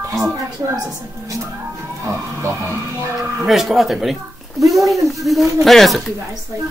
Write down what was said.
He actually wants to second. Oh, go home. You guys go out there, buddy. We won't even talk to you guys. Like.